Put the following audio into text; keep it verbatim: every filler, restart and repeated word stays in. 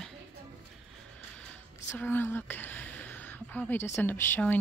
So we're gonna look, I'll probably just end up showing